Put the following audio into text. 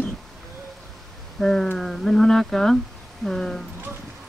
من هناك.